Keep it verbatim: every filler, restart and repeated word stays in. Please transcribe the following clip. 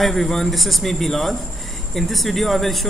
Hi everyone, this is me Bilal. In this video I will show